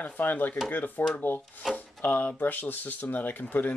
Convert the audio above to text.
To find like a good affordable brushless system that I can put in.